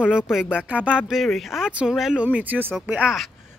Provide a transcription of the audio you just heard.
Ọ̀pọ̀lọpọ̀ ìgbà tá a bá béèrè, á tún rẹ́ lómi tí ó sọ pé ah.